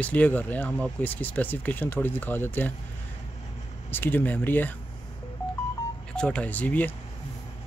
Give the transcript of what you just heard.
इसलिए कर रहे हैं, हम आपको इसकी स्पेसिफिकेशन थोड़ी दिखा देते हैं। इसकी जो मेमोरी है 128 GB है।